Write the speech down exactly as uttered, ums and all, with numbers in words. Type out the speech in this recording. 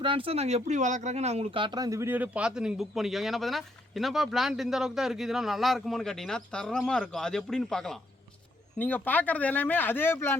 பிளான்ட்ஸை நாங்கள் எப்படி வளர்க்குறாங்க நான் உங்களுக்கு காட்டுறேன். இந்த வீடியோ பார்த்து நீங்கள் புக் பண்ணிக்கோங்க. ஏன்னா பார்த்தீங்கன்னா, என்னப்பா பிளான்ட் இந்த அளவுக்கு தான் இருக்குது, இதெல்லாம் நல்லா இருக்குமான்னு கேட்டிங்கன்னா தரமாக இருக்கும். அது எப்படின்னு பார்க்கலாம். நீங்கள் பார்க்குறது எல்லாமே அதே பிளான்ட்.